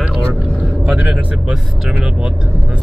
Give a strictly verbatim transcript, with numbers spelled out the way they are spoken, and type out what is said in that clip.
और फातिमा घर से बस टर्मिनल बहुत।